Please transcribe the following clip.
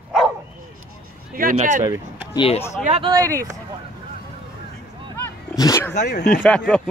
You got Jen. You're next, baby. Yes. You got the ladies. Is that even You got the